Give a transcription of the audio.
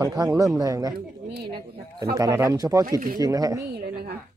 ค่อนข้างเริ่มแรงนะ เป็นการรำเฉพาะกิจจริงๆนะฮะ มี่เลยนะคะ